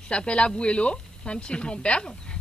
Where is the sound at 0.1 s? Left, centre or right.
Left.